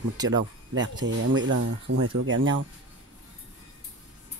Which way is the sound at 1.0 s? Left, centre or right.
Right.